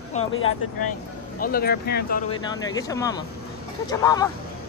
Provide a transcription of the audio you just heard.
Well, we got the drink. Oh, look at her parents all the way down there. Get your mama. Get your mama.